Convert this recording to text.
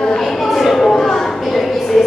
Мобильный телефон и другие средства.